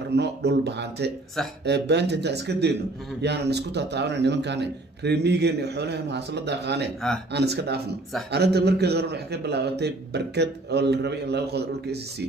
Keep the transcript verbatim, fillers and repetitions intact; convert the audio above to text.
Karno Dhulbahante. Sax. Ee beenta intaan iska dayno, yaanan isku taataabanay nimankaane reemiigeen iyo xoolaheenu haasla daaqaane. Ah. Aan iska dhaafno. Sax. Arrinta markeeda hore waxay ka bilaabatay barkad oo la rabay in laga qodo dhulka S C.